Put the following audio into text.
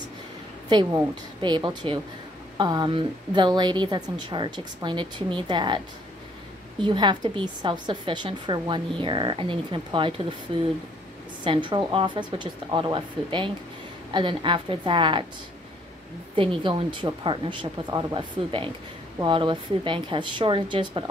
They won't be able to. The lady that's in charge explained it to me that you have to be self-sufficient for 1 year, and then you can apply to the Food Central office, which is the Ottawa Food Bank. And then after that, then you go into a partnership with Ottawa Food Bank. Well, Ottawa Food Bank has shortages, but